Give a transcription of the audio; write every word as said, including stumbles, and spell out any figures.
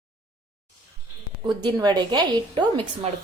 ಉದ್ದಿನ ವಡೆಗೆ ಹಿಟ್ಟು ಮಿಕ್ಸ್ ಮಾಡ್ಕೊ.